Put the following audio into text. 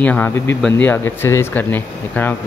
यहाँ पे भी बंदे आगे एक्सरसाइज करने। देखा।